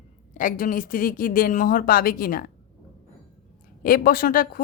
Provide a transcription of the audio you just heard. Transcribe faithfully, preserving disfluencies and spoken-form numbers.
একজন স্ত্রী কি দেনমোহর পাবে কি না? এই প্রশ্নটা খুব।